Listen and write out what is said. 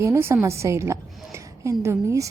ಏನೂ ಸಮಸ್ಯೆ ಇಲ್ಲ ಎಂದು ಮೀಸೆ.